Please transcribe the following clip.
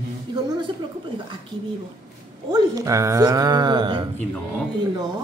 Digo, no, no se preocupe. Digo, aquí vivo. Oh, le dije, sí, aquí vivo. Y no. Y no.